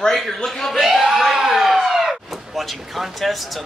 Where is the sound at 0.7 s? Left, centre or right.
Centre.